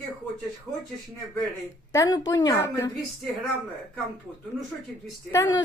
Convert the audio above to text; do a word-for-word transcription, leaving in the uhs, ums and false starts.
Хочеш, хочеш, не бери. Та ну Там понятно. двісті грам компоту. Ну що ті двісті грам? Та Ну.